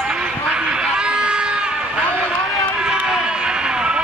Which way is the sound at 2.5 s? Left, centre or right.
Centre.